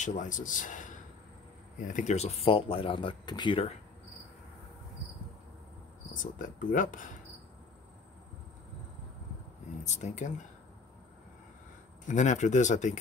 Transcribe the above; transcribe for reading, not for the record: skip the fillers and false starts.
Initializes. Yeah, I think there's a fault light on the computer. Let's let that boot up. And it's thinking. And then after this, I think